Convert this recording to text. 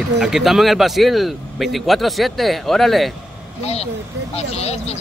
Aquí estamos en el Basil, 24/7, órale. Así es.